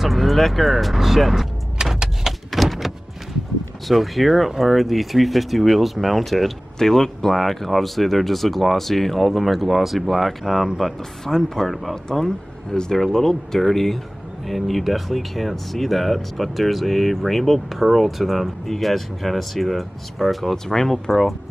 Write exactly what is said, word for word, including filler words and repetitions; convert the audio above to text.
Some liquor. Shit. So here are the three fifty wheels mounted. They look black, obviously they're just a glossy, all of them are glossy black. Um, but the fun part about them is they're a little dirty and you definitely can't see that, but there's a rainbow pearl to them. You guys can kind of see the sparkle. It's a rainbow pearl.